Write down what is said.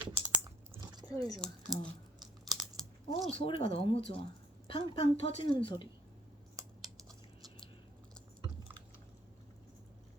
소리 좋아. 소리가 너무 좋아. 팡팡 터지는 소리.